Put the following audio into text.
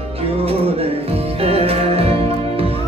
क्यों नहीं है।